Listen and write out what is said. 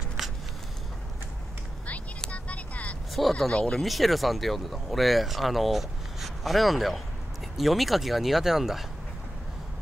そうだったんだ。俺ミシェルさんって呼んでた。俺、あれなんだよ。読み書きが苦手なんだ。